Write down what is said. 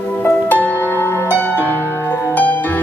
(no speech)